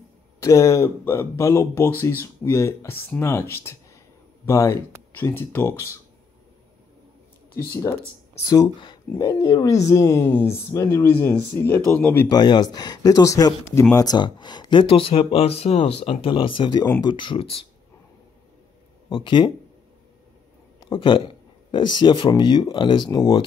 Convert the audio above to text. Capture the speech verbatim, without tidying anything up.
uh, ballot boxes were snatched by twenty thugs. You see that? So many reasons, many reasons. See, let us not be biased. Let us help the matter. Let us help ourselves and tell ourselves the humble truth. Okay? Okay. Let's hear from you and let's know what.